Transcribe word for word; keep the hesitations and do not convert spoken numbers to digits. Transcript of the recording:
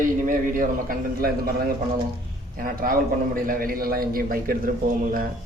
இனிமேல் வீடியோ நம்ம கண்டென்ட்லாம் இந்த மாதிரி தாங்க பண்ணணும். ஏன்னா ட்ராவல் பண்ண முடியல, வெளியிலலாம் எங்கேயும் பைக் எடுத்துகிட்டு போக முடியல.